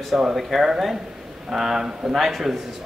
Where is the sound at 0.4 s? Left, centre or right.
Centre.